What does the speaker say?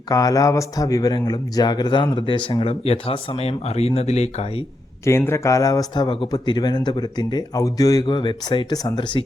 കാലാവസ്ഥാ വിവരങ്ങളും ജാഗ്രതാ നിർദ്ദേശങ്ങളും യഥാസമയം അറിയുന്നതിലേക്കായി കേന്ദ്ര കാലാവസ്ഥാ വകുപ്പ് തിരുവനന്തപുരത്തിന്റെ ഔദ്യോഗിക വെബ്സൈറ്റ്.